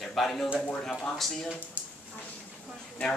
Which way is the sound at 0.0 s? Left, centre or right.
Centre.